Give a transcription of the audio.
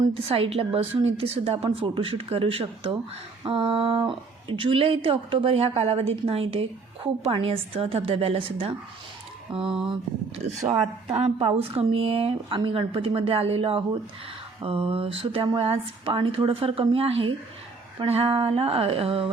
साईडला बसून इथे सुद्धा आपण फोटोशूट करू शकतो. जुलै ते ऑक्टोबर ह्या कालावधीत ना इथे खूप पाणी असतं धबधब्यालासुद्धा. सो आत्ता पाऊस कमी आहे, आम्ही गणपतीमध्ये आलेलो आहोत, सो त्यामुळे आज पाणी थोडंफार कमी आहे, पण ह्याला.